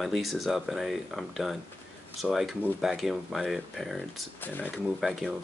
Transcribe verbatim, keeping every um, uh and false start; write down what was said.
My lease is up and I, I'm done. So I can move back in with my parents, and I can move back in with